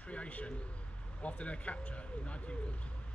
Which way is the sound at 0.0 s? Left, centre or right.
Left.